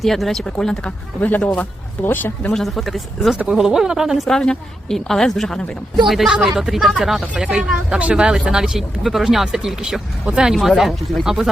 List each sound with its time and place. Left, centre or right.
0.0 s a woman's voice: centre
2.0 s speech: left
2.5 s speech: centre
4.3 s a woman's voice: centre
6.1 s speech: centre